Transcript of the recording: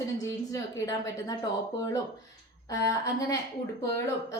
ജീൻസിനും ഒക്കെ ഇടാൻ പറ്റുന്ന ടോപ്പുകളും അങ്ങനെ ഉടുപ്പുകളും.